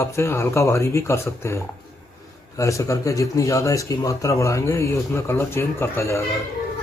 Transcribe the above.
आपसे हल्का भारी भी कर सकते हैं। ऐसे करके जितनी ज़्यादा इसकी मात्रा बढ़ाएंगे ये उतना कलर चेंज करता जाएगा।